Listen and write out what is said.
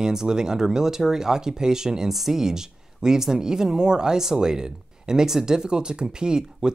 Living under military occupation and siege leaves them even more isolated and makes it difficult to compete with